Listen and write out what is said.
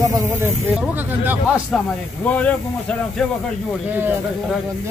السلام علیکم۔ وعلیکم السلام، څه وکړ جوړ؟